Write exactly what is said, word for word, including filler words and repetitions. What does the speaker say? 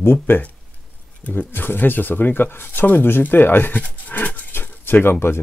못 빼. 이거 해주셔서. 그러니까 처음에 누실 때 아예 제가 안 빠지네.